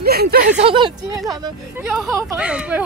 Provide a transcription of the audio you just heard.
面对中正纪念堂的右后方有桂。